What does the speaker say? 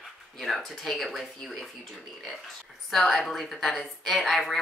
You know, to take it with you if you do need it. So I believe that that is it. I've